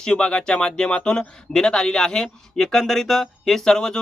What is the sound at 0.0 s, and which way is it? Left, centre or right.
Speech, centre.